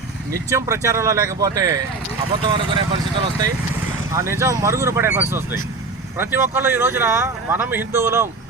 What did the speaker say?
నిత్యం ప్రచారంలో లేకపోతే అబద్ధం అనుకునే పరిస్థితులు వస్తాయి, ఆ నిజం మరుగున పడే పరిస్థితులు వస్తాయి. ప్రతి ఒక్కళ్ళు ఈ రోజున మనం హిందువులం.